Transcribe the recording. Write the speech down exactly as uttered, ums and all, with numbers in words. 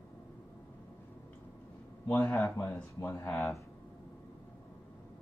one half minus one half.